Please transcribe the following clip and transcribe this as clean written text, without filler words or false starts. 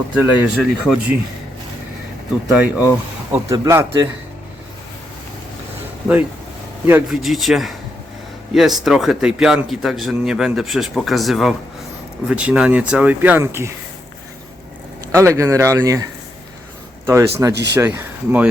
Tyle, jeżeli chodzi tutaj o te blaty. No i jak widzicie, jest trochę tej pianki, także nie będę przecież pokazywał wycinanie całej pianki. Ale generalnie to jest na dzisiaj moje.